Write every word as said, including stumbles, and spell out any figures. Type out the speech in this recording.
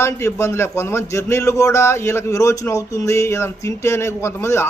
ఇబ్బంది లేక కొంతమంది జర్నీలు కూడా వీళ్ళకి విరోచనం అవుతుంది, ఏదైనా తింటేనే కొంతమంది.